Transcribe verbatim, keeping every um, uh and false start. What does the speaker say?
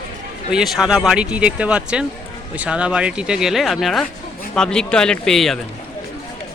ওই যে সাদা বাড়িটি দেখতে পাচ্ছেন, ওই সাদা বাড়িটিতে গেলে আপনারা পাবলিক টয়লেট পেয়ে যাবেন।